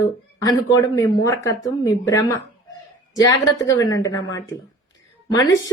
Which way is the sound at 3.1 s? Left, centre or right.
Centre.